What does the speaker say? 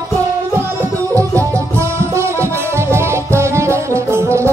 তোমার তুমি।